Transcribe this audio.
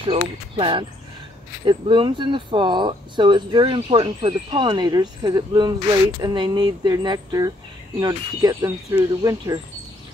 Plant. It blooms in the fall, so it's very important for the pollinators because it blooms late and they need their nectar in order to get them through the winter.